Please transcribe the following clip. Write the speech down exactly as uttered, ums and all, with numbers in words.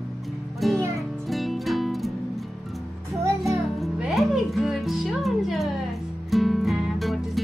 What is Color. Very good, shoulders. And what is